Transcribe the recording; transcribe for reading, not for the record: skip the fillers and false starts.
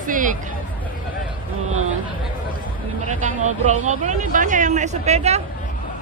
Ini mereka ngobrol-ngobrol, ini banyak yang naik sepeda.